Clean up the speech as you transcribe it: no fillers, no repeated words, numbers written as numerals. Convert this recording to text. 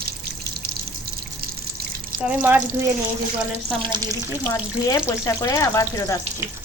তো আমি মাছ ধুয়ে নিয়ে যে জলের সামনে দিয়ে দিচ্ছি, মাছ ধুয়ে পরিষ্কার করে আবার ফেরত আসছি।